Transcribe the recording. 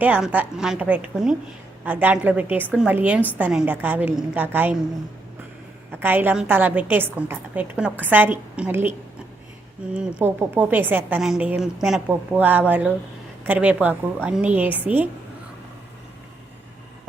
అంత మంట పెట్టుకుని దాంట్లో పెట్టేసుకుని మళ్ళీ వేయించుతానండి ఆ కాయల్ని. ఇంకా ఆ కాయల్ని, ఆ కాయలంతా అలా పెట్టేసుకుంటా. పెట్టుకుని ఒక్కసారి మళ్ళీ పోపు వేసేస్తానండి. మినపప్పు, ఆవాలు, కరివేపాకు అన్నీ వేసి.